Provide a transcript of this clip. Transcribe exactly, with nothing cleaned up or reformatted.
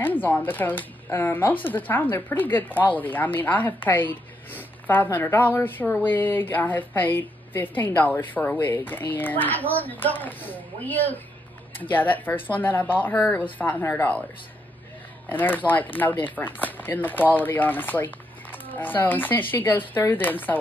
Amazon because uh, most of the time they're pretty good quality. I mean, I have paid five hundred dollars for a wig. I have paid fifteen dollars for a wig. And five hundred dollars for a wig? Yeah, that first one that I bought her, it was five hundred dollars. And there's like no difference in the quality, honestly. Uh, So since she goes through them so